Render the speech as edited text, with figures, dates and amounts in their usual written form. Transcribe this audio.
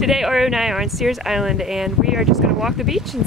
Today, Oreo and I are on Sears Island, and we are just going to walk the beach and